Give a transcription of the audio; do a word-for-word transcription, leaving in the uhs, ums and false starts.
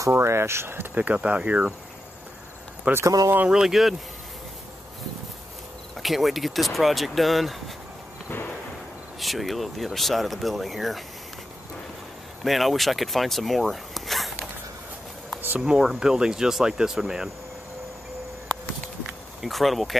Trash to pick up out here. But it's coming along really good. I can't wait to get this project done. Show you a little of the other side of the building here. Man, I wish I could find some more, some more buildings just like this one, man. Incredible.